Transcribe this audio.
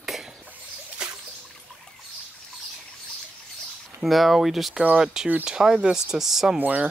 Now we just got to tie this to somewhere.